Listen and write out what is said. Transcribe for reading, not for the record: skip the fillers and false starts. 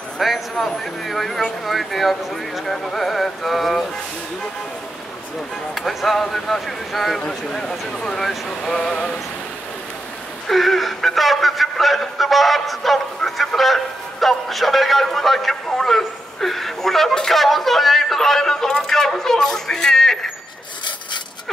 מען דארף נישט צוברעכן דעם הארץ, דארף מען נישט צוברעכן, דארף נישט אוועקגיין אן א קבלות, אן א מקבל זיין, יעדער איינער זאל מקבל זיין אויף זיך.